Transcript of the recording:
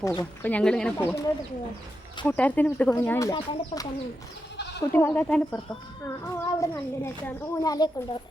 പോവാം. അപ്പോൾ ഞങ്ങളിങ്ങനെ പോവാം. കൂട്ടുകാരത്തിന് വിട്ടു പോകും. ഞാനില്ല. കുട്ടിമാതാത്താന്റെ പുറത്തോ? അവിടെ നല്ല രസമാണ്, ഊഞ്ഞാലൊക്കെ ഉണ്ട്.